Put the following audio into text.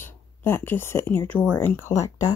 that just sit in your drawer and collect dust.